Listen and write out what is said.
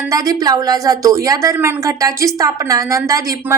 नंदादीप लावला जातो. या दरम्यान घटाची स्थापना, नंदादीप.